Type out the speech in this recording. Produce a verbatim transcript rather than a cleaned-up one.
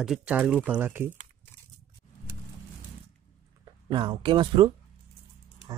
Lanjut cari lubang lagi. Nah, oke Mas Bro.